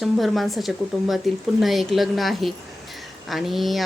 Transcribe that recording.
100 माणसाच्या कुटुंबातील पुन्हा एक लग्न आहे आणि.